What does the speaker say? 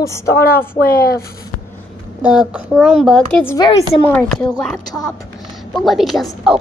Start off with the Chromebook. It's very similar to a laptop, but let me just